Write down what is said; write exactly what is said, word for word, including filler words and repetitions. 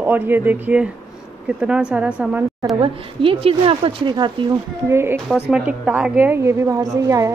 और ये देखिए कितना सारा सामान भरा हुआ है। ये एक चीज़ मैं आपको अच्छी दिखाती हूँ, ये एक कॉस्मेटिक टैग है, ये भी बाहर से ही आया है।